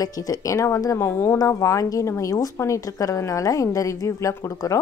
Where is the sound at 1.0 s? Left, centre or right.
Left.